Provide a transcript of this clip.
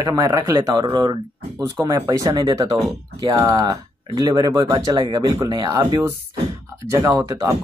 मैं रख लेता हूँ और उसको मैं पैसा नहीं देता तो क्या डिलीवरी बॉय को अच्छा लगेगा? बिल्कुल नहीं। आप भी उस जगह होते तो आपको।